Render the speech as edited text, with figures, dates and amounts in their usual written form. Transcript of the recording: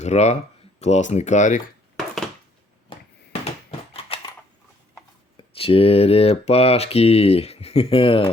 Гра, класний карік. Черепашки.